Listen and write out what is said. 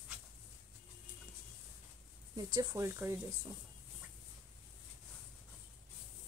નીચે ફોલ્ડ કરી દઈશું.